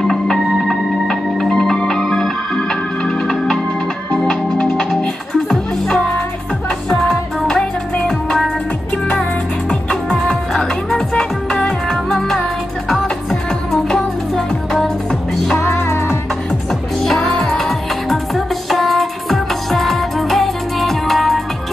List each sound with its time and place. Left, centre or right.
0.0 s organ: centre
0.7 s music: centre
8.9 s music: left
10.1 s music: centre
15.0 s music: centre
15.6 s music: left
17.0 s music: centre